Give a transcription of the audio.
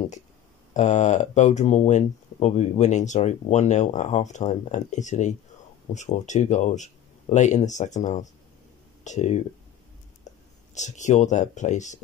Belgium will be winning, 1-0 at half time, and Italy will score 2 goals late in the second half to secure their place.